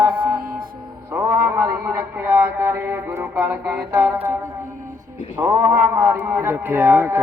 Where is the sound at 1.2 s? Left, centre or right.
Right.